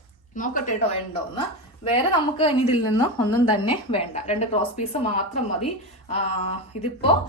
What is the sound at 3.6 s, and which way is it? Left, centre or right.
A woman's voice, centre.